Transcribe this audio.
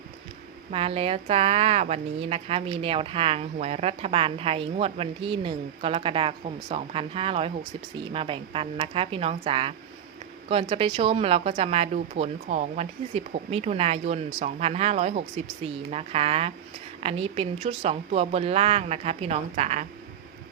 มาแล้วจ้าวันนี้นะคะมีแนวทางหวยรัฐบาลไทยงวดวันที่ 1 กรกฎาคม 2564 มาแบ่งปันนะคะ พี่น้องจ๋า ก่อนจะไปชมเราก็จะมาดูผลของวันที่ 16 มิถุนายน 2564 นะคะ อันนี้เป็นชุด 2 ตัวบนล่างนะคะ พี่น้องจ๋า